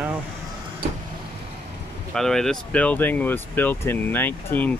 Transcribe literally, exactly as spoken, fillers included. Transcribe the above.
By the way, this building was built in nineteen